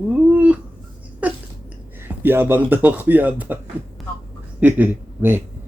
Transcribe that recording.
Yabang daw ako, yabang. Be.